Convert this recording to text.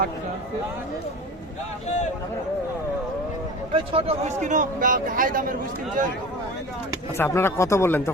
ছোট ভুস কিনো, হাই দামের ভুস কিনছে। আচ্ছা, আপনারা কত বললেন?